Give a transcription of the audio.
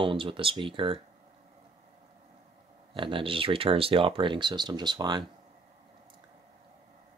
With the speaker, and then it just returns the operating system just fine.